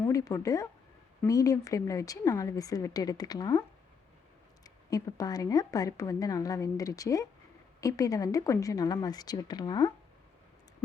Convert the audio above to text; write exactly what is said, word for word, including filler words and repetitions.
மூடி போட்டு மீடியம் ஃப்ளேமில் வச்சு நாலு விசில் விட்டு எடுத்துக்கலாம். இப்போ பாருங்கள், பருப்பு வந்து நல்லா வெந்துருச்சு. இப்போ இதை வந்து கொஞ்சம் நல்லா மசிச்சு விட்டுடலாம்.